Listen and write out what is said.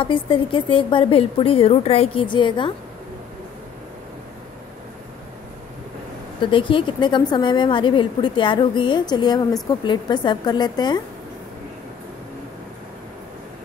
आप इस तरीके से एक बार भेलपूरी ज़रूर ट्राई कीजिएगा। तो देखिए कितने कम समय में हमारी भेलपूरी तैयार हो गई है। चलिए अब हम इसको प्लेट पर सर्व कर लेते हैं।